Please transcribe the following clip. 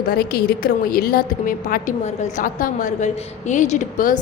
வரைக்கும் இருக்கிறவங்க எல்லாத்துக்குமே, பாட்டிமார்கள், தாத்தாமார்கள், ஏஜ்டு.